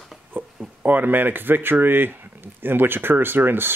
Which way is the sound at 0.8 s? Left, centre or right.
Right.